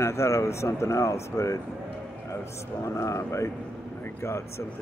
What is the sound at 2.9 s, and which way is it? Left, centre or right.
Speech, left.